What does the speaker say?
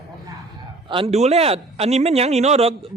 อันดูแลอันนี้แม่นหยังนี่เนาะดอก